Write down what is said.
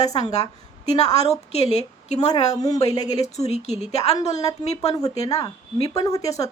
सांगा, तिनं आरोप केले की मुंबईला गेले, चोरी केली. त्या आंदोलनात मी पण होते ना, मी पण होते स्वतः.